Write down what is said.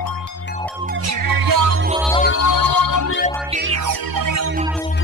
只要我们彼此永不。